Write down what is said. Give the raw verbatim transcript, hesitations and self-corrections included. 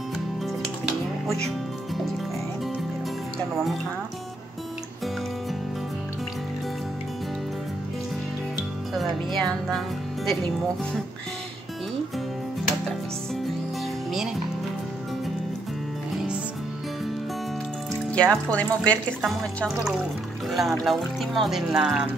Se exprime. Uy, se cae, pero ahorita lo vamos a... Todavía andan de limón. Y otra vez. Ahí, miren. Eso. Ya podemos ver que estamos echando lo, la, la última de la,